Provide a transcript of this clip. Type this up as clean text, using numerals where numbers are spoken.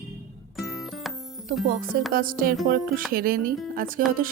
তো বক্সের কাজটা এরপর একটু সেরে নিই। আজকে হয়তো।